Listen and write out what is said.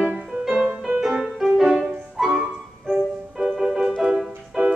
(no speech)